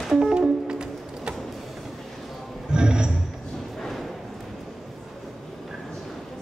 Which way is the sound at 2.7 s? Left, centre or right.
Right.